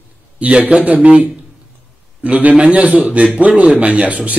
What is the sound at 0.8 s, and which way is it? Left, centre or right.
Speech, right.